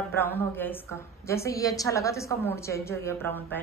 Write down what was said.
Brown हो गया इसका, जैसे ये अच्छा लगा तो इसका मूड चेंज हो गया ब्राउन पहन।